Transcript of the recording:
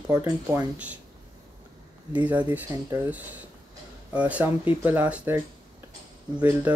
Important points. These are the centers. Some people ask that will the